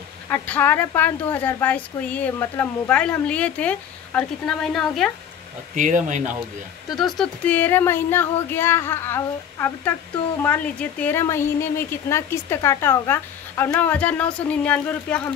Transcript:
18/5/2022 को ये मतलब मोबाइल हम लिए थे और कितना महीना हो गया? 13 महीना हो गया। तो दोस्तों 13 महीना हो गया अब तक। तो मान लीजिए 13 महीने में कितना किस्त काटा होगा और 9,999 रुपया हम।